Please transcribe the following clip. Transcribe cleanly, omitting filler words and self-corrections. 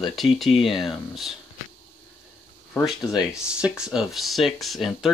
The TTMs. First is a 6 of 6 in